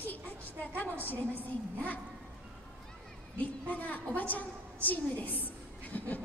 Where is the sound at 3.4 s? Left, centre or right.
Left.